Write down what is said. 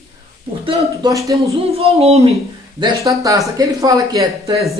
Portanto, nós temos um volume desta taça, que ele fala que é